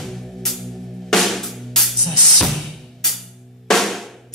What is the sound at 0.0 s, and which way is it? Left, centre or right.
Music, centre.